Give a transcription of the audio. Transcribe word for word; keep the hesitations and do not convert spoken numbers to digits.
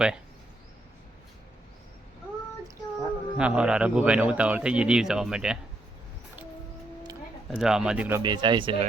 ભાઈ, હા, મારા રઘુભાઈને ઉતાવળ થઈ ગઈ દીવ જવા માટે. જો આમાં દીકરો બે જાય છે હવે.